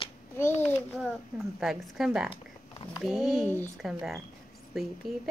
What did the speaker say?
Bugs come back. Bees come back. Sleepy.